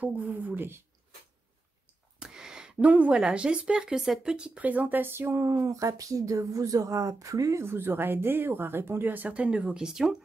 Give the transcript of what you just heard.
Que vous voulez. Donc voilà, j'espère que cette petite présentation rapide vous aura plu, vous aura aidé, aura répondu à certaines de vos questions.